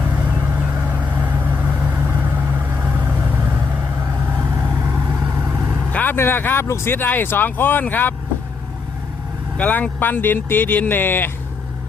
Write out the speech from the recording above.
ครับนี่แหละครับ ลูกศิษย์ไอ้สองคนครับ กำลังปั้นดินตีดินเนี่ย